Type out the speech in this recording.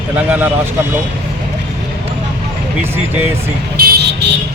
తెలంగాణ రాష్ట్రంలో BC JAC.